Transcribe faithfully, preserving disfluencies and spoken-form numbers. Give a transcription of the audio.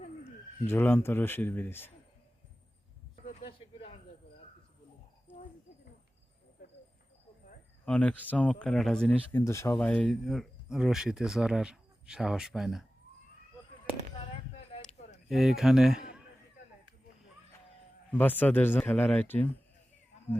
ঝুলন্ত রশির ব্রিজ। অনেক চমৎকার একটা জিনিস, কিন্তু সবাই রশিতে চড়ার সাহস পায় না। এইখানে বাচ্চাদের খেলার আইটেম।